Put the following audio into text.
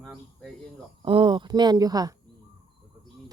ไปเองหรอก อ๋อแม่นอยู่ค่ะ ก็สิมี